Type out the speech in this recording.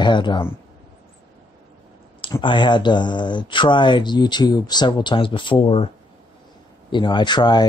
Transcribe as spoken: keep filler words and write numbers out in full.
Had um, I had uh, tried YouTube several times before. You know, I tried.